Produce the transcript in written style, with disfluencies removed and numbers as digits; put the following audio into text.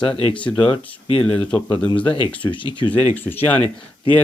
Eksi 4, 1 ile de topladığımızda eksi 3. 2 üzeri eksi 3. Yani diğer